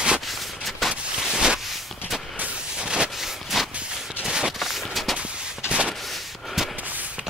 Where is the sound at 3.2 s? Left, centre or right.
Centre.